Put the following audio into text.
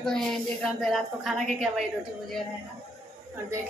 देख रहे हैं रात को खाना के क्या वही रोटी भुजिया रहेगा। और देख।